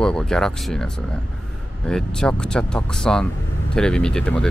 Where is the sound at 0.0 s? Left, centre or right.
Centre.